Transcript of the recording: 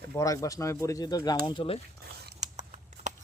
বরাক বাঁশ নামে পরিচিত গ্রাম অঞ্চলে।